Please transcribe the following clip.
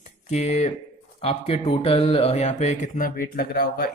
कि आपके टोटल यहाँ पे कितना वेट लग रहा होगा।